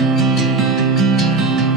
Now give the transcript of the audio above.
(no speech)